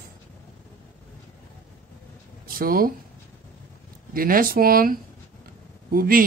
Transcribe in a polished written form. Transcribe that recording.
So the next one will be.